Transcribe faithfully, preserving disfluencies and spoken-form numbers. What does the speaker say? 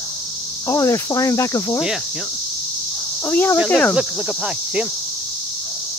Oh, they're flying back and forth? Yeah, yeah. yeah, Oh, yeah, look at them. Look, look up high. See them?